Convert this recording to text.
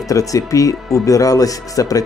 Электроцепи убиралось сопротивление.